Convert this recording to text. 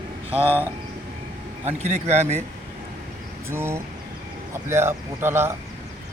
हा आणखीन एक व्यायाम आहे जो आपल्या पोटाला.